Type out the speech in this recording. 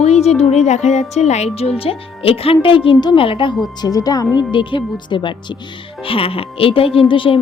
ওই যে দূরে দেখা যাচ্ছে লাইট জ্বলছে, এখানটাই কিন্তু মেলাটা হচ্ছে, যেটা আমি দেখে বুঝতে পারছি। হ্যাঁ হ্যাঁ, এটাই কিন্তু সেই।